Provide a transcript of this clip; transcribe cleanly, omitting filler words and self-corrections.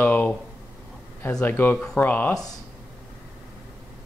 So as I go across,